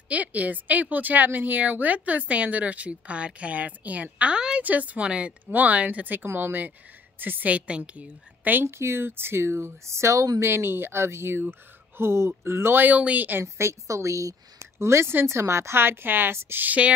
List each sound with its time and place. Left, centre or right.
0.1 s a woman's voice: right
13.4 s speech: right